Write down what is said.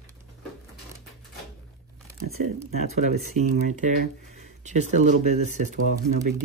That's it. That's what I was seeing right there. Just a little bit of the cyst wall, no big deal.